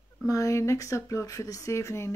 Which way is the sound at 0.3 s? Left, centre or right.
Left.